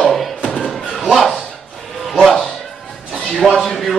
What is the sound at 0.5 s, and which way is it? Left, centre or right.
Slam, centre.